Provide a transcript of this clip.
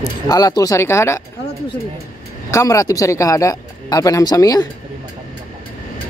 Alatul syarikah ada? Alatul syarikah. Kam ratib syarikah ada? Alpen hamsamiyah?